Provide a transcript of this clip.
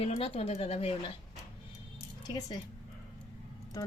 না, তোমাদের দাদা ভাইও না, ঠিক আছে?